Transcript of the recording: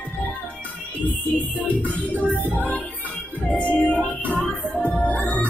You see something great that you are proud of.